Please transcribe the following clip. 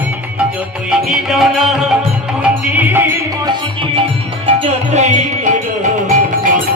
যতই দাও না মন্দির মসজিদ, যতই করো।